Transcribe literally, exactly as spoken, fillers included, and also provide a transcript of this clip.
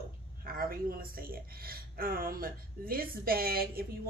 However you want to say it. Um, this bag, if you